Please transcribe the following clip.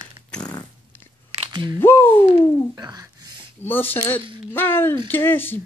Woo! Must have mighty gassy.